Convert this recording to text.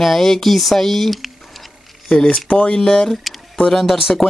X ahí, el spoiler. Podrán darse cuenta.